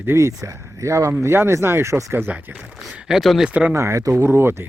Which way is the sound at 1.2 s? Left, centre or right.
Right.